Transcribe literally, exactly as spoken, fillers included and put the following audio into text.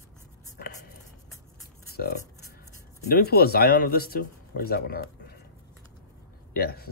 So, did we pull a Zion of this too? Where's that one at? Yeah.